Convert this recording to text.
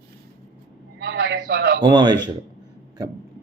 Umamaheswararao. Umamaheswararao.